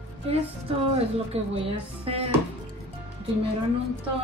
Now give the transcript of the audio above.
Esto es lo que voy a hacer. Primero en un